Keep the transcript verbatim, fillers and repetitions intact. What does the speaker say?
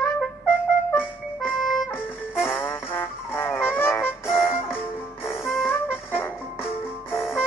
(no speech)